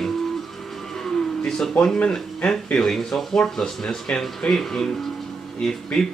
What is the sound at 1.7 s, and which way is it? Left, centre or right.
Speech, left.